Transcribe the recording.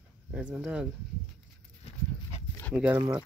There's my dog. We got him up.